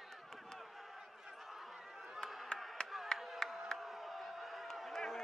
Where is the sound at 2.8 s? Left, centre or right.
Centre.